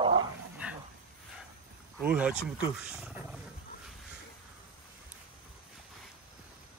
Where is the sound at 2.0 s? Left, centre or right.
Centre.